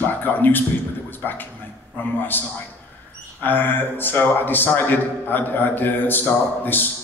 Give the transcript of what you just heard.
But I'd got a newspaper that was backing me, on my side. So I decided I'd start this.